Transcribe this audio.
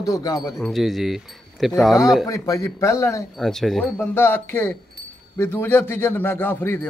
دو گاں ودھے۔ جی جی، تے بھرا گاں اپنی بھائی جی پہلن اے۔ اچھا جی۔ کوئی بندہ آکھے وی دوجے تیجے تے میں گاں فری دے۔